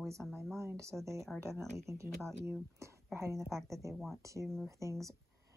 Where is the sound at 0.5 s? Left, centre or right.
Right.